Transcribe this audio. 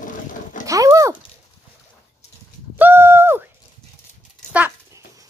Kaiwo! Boo! Stop.